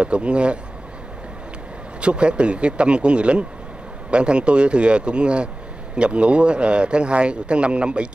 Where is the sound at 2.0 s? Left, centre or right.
Right.